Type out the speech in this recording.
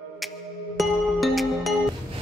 (no speech)